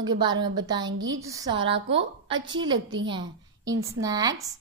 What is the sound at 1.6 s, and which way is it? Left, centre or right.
Speech, right.